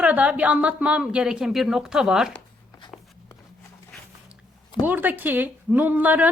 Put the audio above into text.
Burada bir anlatmam gereken bir nokta var. Buradaki nunların